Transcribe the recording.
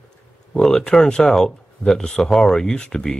Well, it turns out that the Sahara used to be